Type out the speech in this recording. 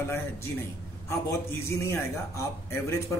है? जी नहीं। हाँ, बहुत इजी नहीं आएगा, आप एवरेज पर।